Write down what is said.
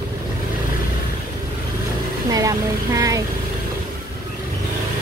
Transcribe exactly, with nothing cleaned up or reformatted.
Này là mười hai.